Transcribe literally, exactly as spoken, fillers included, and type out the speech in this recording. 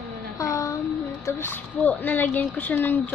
Um, tapos po, nalagyan ko siya ng.